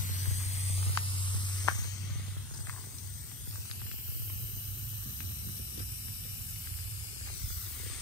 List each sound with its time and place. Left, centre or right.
0.3 s spray: centre